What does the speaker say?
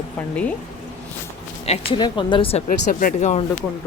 చెప్పండి. యాక్చువల్గా కొందరు సెపరేట్ సెపరేట్గా వండుకుంటూ.